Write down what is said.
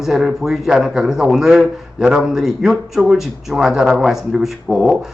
보이지 않을까. 그래서 오늘 여러분들이 이쪽을 집중하자라고 말씀드리고 싶고,